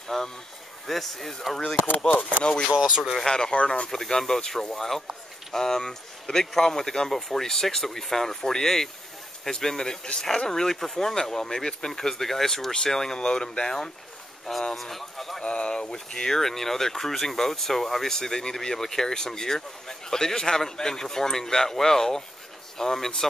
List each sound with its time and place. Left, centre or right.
0.1 s speech: centre
2.7 s speech: right
3.3 s speech: centre
3.5 s speech: left
3.9 s speech: centre
15.4 s speech: left